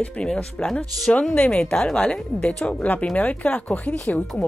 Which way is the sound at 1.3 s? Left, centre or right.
Left.